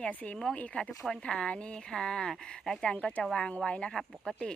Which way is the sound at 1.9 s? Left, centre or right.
Centre.